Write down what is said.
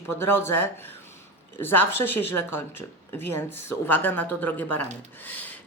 Po drodze, zawsze się źle kończy. Więc uwaga na to, drogie barany.